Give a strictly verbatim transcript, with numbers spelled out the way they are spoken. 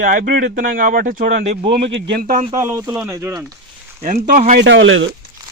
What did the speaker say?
Hybrid ఇత్తనం కాబట్టి చూడండి, భూమికి గింతంత లోతులోనే చూడండి, ఎంతో హైట్ అవ్వలేదు.